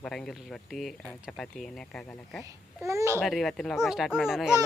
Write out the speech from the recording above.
ಬರಂಗಿಲ್ಲ ರೊಟ್ಟಿ, ಚಪಾತಿ ಏನ್ಯಾಕಾಗಲ್ಲಕ್ಕ. ಬರ್ರಿ, ಇವತ್ತಿನ ವ್ಲಾಗ ಸ್ಟಾರ್ಟ್ ಮಾಡೋಣ. ಎಲ್ಲ.